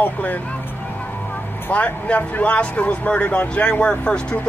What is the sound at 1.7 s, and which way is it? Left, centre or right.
Speech, left.